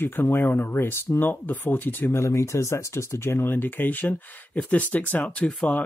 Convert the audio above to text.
You can wear on a wrist, not the 42 millimeters. That's just a general indication. If this sticks out too far,